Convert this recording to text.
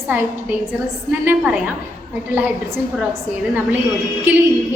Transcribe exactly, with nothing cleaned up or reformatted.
ആയിട്ട്, ഡേഞ്ചറസ് എന്ന് തന്നെ പറയാം, ആയിട്ടുള്ള ഹൈഡ്രജൻ പെറോക്സൈഡ് നമ്മൾ ഒരിക്കലും.